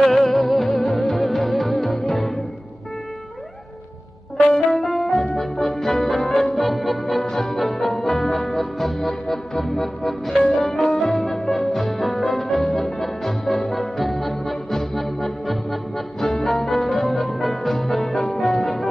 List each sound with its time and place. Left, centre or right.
0.0 s music: centre
4.5 s music: centre